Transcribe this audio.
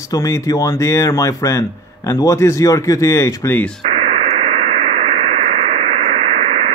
To meet you on the air, my friend. And what is your QTH, please?